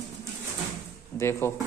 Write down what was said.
देखो।